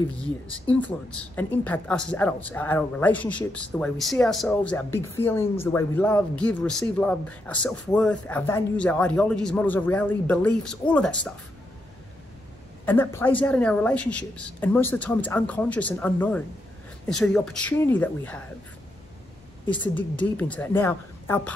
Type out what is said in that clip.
Years influence and impact us as adults, our adult relationships, the way we see ourselves, our big feelings, the way we love, give, receive love, our self-worth, our values, our ideologies, models of reality, beliefs, all of that stuff. And that plays out in our relationships. And most of the time it's unconscious and unknown. And so the opportunity that we have is to dig deep into that. Now, our